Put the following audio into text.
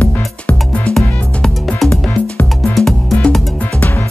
(no speech)